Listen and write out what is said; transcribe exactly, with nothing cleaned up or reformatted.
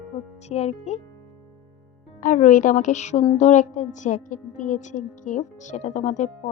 করছি আর কি। আর রোহিত আমাকে সুন্দর একটা জ্যাকেট দিয়েছে গিফট, সেটা তোমাদের।